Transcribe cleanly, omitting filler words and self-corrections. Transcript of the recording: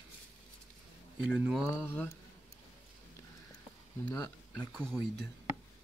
Et le noir, on a la choroïde.